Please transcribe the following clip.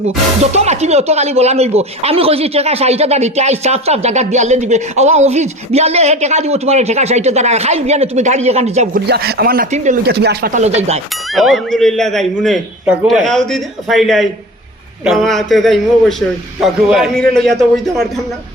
যত মাতিবে অত খালি বলা নইব। আমি কইছি টেকা 60,000 দিতে, আইজ সাফ সাফ জাগাত বিয়ালে দিবে। আওয়া অফিস বিয়ালে হে টেকা দিব তুমারে টেকা 60,000, আর কাইল বিয়ানে তুমি গাড়ি এখান রিজার্ভ করিয়া আমার নাতিনরে লইয়া তুমি হাসপাতালো যাইবায়। আলহামদুলিল্লাহ, যাইমুনে। টাকু ভাই। টেকাও দি পাইলাই। মামা, তে যাইমু অবশ্যই। টাকু ভাই। ভাগ্নিরে লইয়া তো বইতে পারতাম না।